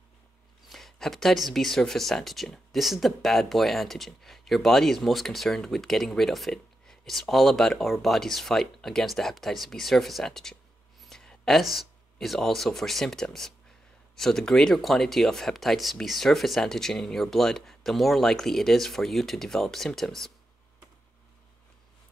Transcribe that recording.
Hepatitis B surface antigen. This is the bad boy antigen. Your body is most concerned with getting rid of it. It's all about our body's fight against the hepatitis B surface antigen. S is also for symptoms. So the greater quantity of hepatitis B surface antigen in your blood, the more likely it is for you to develop symptoms.